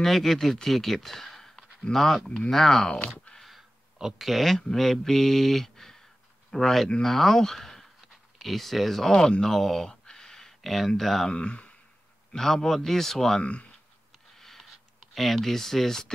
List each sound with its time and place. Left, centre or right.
0.0 s a man's voice: centre
3.3 s a man's voice: centre
9.4 s a sound: centre
11.0 s speech: centre
11.2 s speech: left
12.3 s a man's voice: centre
13.4 s speech: left
14.4 s a sound: centre
15.1 s speech: centre